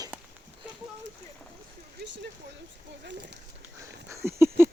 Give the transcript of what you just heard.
Це була ошибка, все, більше не ходимо з козами.